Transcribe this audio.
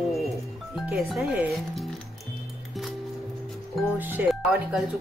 ये कैसा है? ओ शिट, हवा निकल चुका।